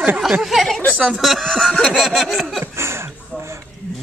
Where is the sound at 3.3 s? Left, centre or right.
Centre.